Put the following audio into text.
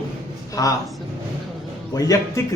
हा वैयक्तिक.